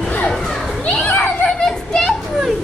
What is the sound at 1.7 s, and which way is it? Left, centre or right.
Speech, centre.